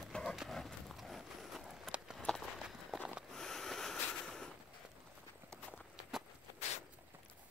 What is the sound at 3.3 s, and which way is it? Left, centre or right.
Snort, centre.